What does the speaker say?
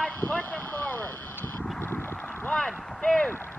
Push them forward. 1, 2.